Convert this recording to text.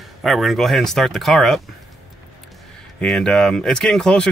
All right, we're gonna go ahead and start the car up. And it's getting closer